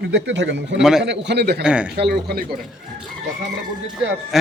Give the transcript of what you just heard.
দেখতে থাকেন ওখানে, ওখানে দেখেন, কালার ওখানেই করেন। কথা আমরা বলছি।